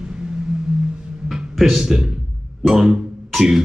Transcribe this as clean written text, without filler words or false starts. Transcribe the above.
Piston. 1, 2.